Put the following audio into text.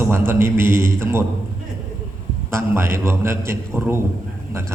วรรค์ตอนนี้มีทั้งหมด ตั้งใหม่รวมแล้ว7รูปนะครับ